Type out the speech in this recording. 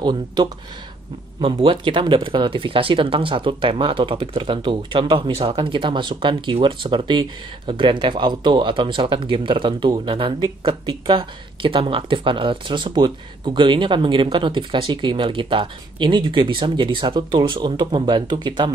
Untuk membuat kita mendapatkan notifikasi tentang satu tema atau topik tertentu. Contoh, misalkan kita masukkan keyword seperti Grand Theft Auto atau misalkan game tertentu. Nah, nanti ketika kita mengaktifkan alert tersebut, Google ini akan mengirimkan notifikasi ke email kita. Ini juga bisa menjadi satu tools untuk membantu kita.